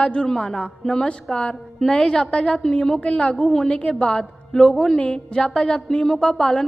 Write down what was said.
जुर्माना। नमस्कार। नए यातायात नियमों के लागू होने के बाद लोगों ने यातायात नियमों का पालन।